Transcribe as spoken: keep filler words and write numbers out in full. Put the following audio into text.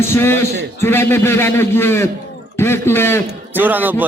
শেষ চুরানব্বই রানে গিয়ে ঠেকলো। চুরানব্বই।